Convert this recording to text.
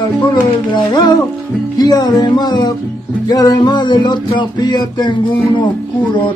Al pueblo de Bragado, y además de la otra pía tengo un oscuro.